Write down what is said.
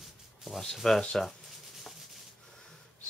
Vice versa.